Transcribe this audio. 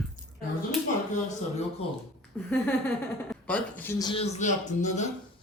Gördünüz mü arkadaşlar? Yok oldu. Bak, ikinciyi hızlı yaptım. Neden?